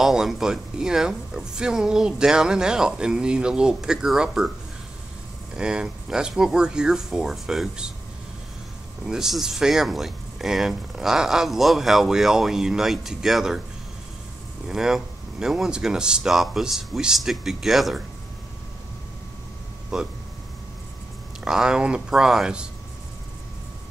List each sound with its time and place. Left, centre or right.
0.0 s speech: centre
5.6 s speech: centre
9.0 s speech: centre
14.7 s speech: centre
19.9 s speech: centre
21.5 s speech: centre